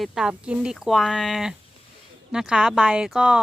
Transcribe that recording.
ตับกินดีกว่า นะคะ ใบก็